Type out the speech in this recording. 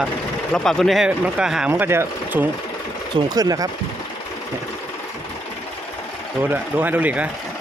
เราปรับตัวนี้ให้มันกระหางมันก็จะสูง สูงขึ้นนะครับ เนี่ย ดูนะดูไฮดรอลิกนะ